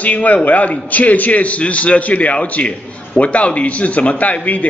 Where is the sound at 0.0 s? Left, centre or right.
Left.